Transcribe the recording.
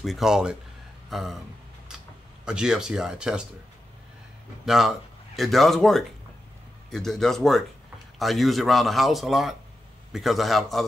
We call it a GFCI tester. Now, it does work. It does work. I use it around the house a lot because I have other